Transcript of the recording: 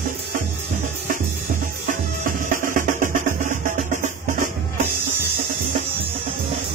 (no speech)